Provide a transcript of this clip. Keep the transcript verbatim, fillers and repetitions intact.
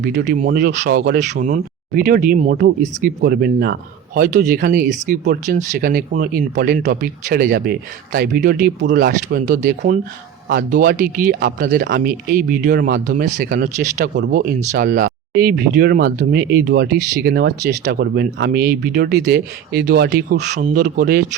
ভিডিওটি মনোযোগ সহকারে শুনুন, ভিডিওটি মোটেও স্কিপ করবেন না। হয়তো যেখানে স্কিপ করছেন সেখানে কোনো ইম্পর্টেন্ট টপিক ছেড়ে যাবে, তাই ভিডিওটি পুরো লাস্ট পর্যন্ত দেখুন। আর দোয়াটি কি আপনাদের আমি এই ভিডিওর মাধ্যমে শেখানোর চেষ্টা করব ইনশাআল্লাহ। এই ভিডিওর মাধ্যমে এই দোয়াটি শিখে নেওয়ার চেষ্টা করবেন। আমি এই ভিডিওটিতে এই দোয়াটি খুব সুন্দর করে।